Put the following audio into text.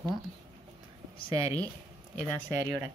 இருக்கும். சேரீ இதான் சேரீயோட.